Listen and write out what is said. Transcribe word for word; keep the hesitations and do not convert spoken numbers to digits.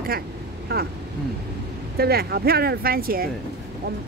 看，哈，嗯，对不对？好漂亮的番茄。对。我们。